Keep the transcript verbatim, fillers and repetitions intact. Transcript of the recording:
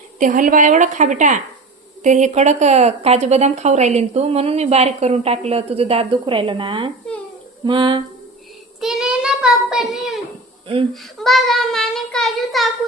ते हलवा एवढं खा बेटा. ते हे कडक अं, काजू बदाम खाऊ राहिली ना तू, म्हणून मी बारीक करून टाकलं. तुझं दात दुखू राहिलं ना मग. तिने ना पप्पानी हं. बदाम आणि काजू टाकून.